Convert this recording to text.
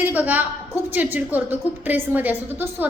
बघा खूप चिडचिड करतो, खूप स्ट्रेसमध्ये असतो, तर तो स्वतः.